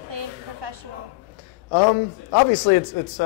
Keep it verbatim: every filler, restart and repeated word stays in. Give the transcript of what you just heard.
Playing professional? Um, obviously, it's it's.